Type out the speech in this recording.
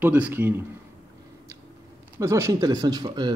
Todeschini. Mas eu achei interessante